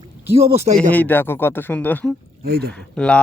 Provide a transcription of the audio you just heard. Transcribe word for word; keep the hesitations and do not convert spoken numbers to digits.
কি অবস্থা, এই দেখো। এই দেখো কত সুন্দর। এই দেখো। লাল।